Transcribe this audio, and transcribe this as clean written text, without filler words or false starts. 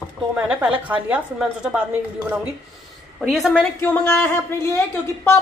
तो मैंने पहले खा लिया, फिर मैंने सोचा बाद में वीडियो बनाऊंगी। और ये सब मैंने क्यों मंगाया है अपने लिए, क्योंकि पापा।